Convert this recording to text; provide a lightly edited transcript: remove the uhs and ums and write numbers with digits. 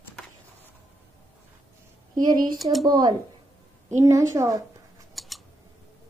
Here is a ball in a shop.